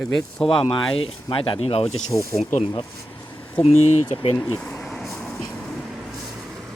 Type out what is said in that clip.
เล็กๆเพราะว่าไม้ดัดนี้เราจะโชว์โครงต้นครับ พุ่มนี้จะเป็นอีก